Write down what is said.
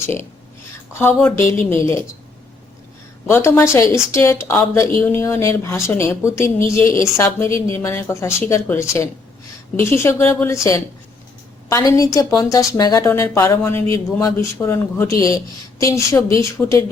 খবর ডেইলি মেইলের। গত মাসে state of the ইউনিয়নের ভাষণে পুতিন নিজেই এই সাবমেরিন নির্মাণের কথা স্বীকার করেছেন। বিশেষজ্ঞরা বলেছেন, পানির নিচে 50 মেগাটনের পারমাণবিক বোমা বিস্ফোরণ ঘটিয়ে 320 ফুটের।